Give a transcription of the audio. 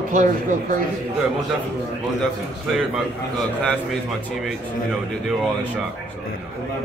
Players go crazy? Yeah, most definitely. Most definitely. Players, my classmates, my teammates, you know, they were all in shock. So, you know.